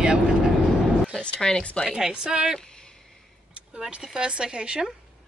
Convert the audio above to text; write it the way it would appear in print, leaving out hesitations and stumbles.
Yeah, let's try and explain. Okay, so we went to the first location.